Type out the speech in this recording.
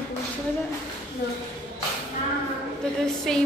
Is it? No. They're the same.